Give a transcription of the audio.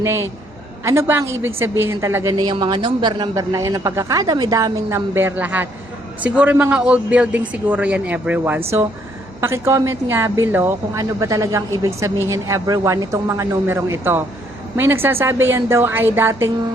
Eh. Ano ba ang ibig sabihin talaga na yung mga number-number na yan, na pagkakadami-daming number lahat? Siguro yung mga old building siguro yan, everyone. So, paki-comment nga below kung ano ba talagang ibig sabihin, everyone, nitong mga numerong ito. May nagsasabi yan daw ay dating